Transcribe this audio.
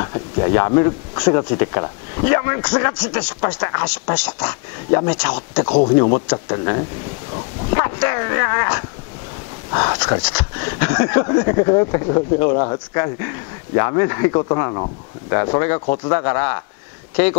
いや、やめる癖がついてっから、やめる癖がついて失敗した、あ、失敗しちゃった、やめちゃおうってこういうふうに思っちゃってんね。待って、あ、疲れちゃった。ほら、疲れ、やめないことなの。だからそれがコツだから、稽古。